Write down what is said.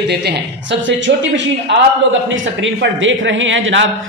देते हैं। सबसे छोटी मशीन आप लोग अपनी स्क्रीन पर देख रहे हैं जनाब।